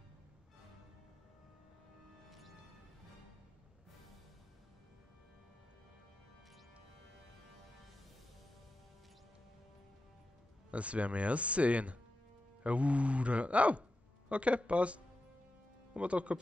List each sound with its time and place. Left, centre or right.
10.7 s speech: right